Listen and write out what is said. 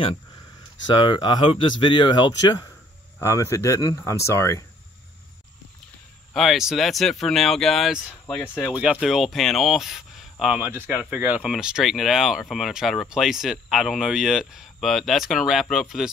in. So I hope this video helped you. If it didn't, I'm sorry. All right, so that's it for now, guys. Like I said, we got the oil pan off. I just got to figure out if I'm going to straighten it out or if I'm going to try to replace it. I don't know yet, but that's going to wrap it up for this.